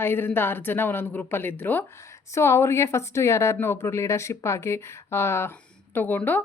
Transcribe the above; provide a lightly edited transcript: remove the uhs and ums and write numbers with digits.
5ರಿಂದ 6 ಜನ ಒಂದೊಂದು ಗ್ರೂಪಲ್ಲಿದ್ದರು. ಸೊ ಅವ್ರಿಗೆ ಫಸ್ಟು ಯಾರನ್ನೋ ಒಬ್ಬರು ಲೀಡರ್ಶಿಪ್ ಆಗಿ ತೊಗೊಂಡು.